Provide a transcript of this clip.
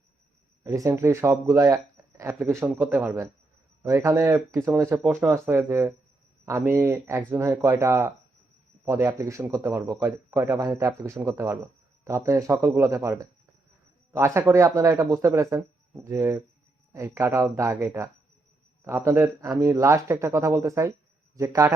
Recently সবগুলাই application করতে পারবেন। তো এখানে কিছু মানুষের প্রশ্ন আসছে যে আমি একজন হয়ে কয়টা পদে অ্যাপ্লিকেশন করতে পারবো, কয়টা বাহিনীতে অ্যাপ্লিকেশন করতে পারবো। তো আপনি সকলগুলোতে পারবেন। তো আশা করি আপনারা এটা বুঝতে পেরেছেন যে এই কাটার দাগ এটা। তো আপনাদের আমি লাস্ট একটা কথা বলতে চাই যে কাটা।